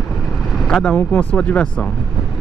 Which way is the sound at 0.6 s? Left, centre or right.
Centre.